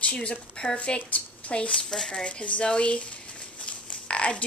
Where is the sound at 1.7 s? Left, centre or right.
Centre.